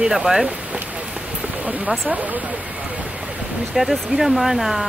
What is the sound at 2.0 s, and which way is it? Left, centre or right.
Speech, right.